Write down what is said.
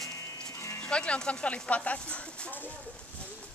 Je crois qu'il est en train de faire les patates.